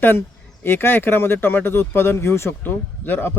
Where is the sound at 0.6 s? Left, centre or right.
Left.